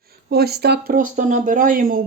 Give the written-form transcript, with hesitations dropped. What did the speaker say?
Ось так просто набираємо.